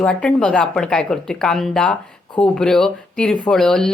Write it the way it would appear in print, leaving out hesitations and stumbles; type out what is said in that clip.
वाटण बघा आपण काय करतोय, कांदा, खोबरं, तिरफळं.